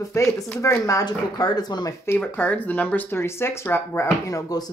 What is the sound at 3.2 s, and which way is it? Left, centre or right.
Speech, left.